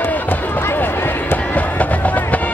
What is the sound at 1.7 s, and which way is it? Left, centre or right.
Music, left.